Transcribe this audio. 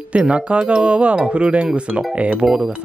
で、中側はフルレングスのボードが